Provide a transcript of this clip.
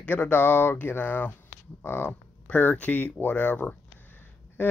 Get a dog, you know, parakeet, whatever.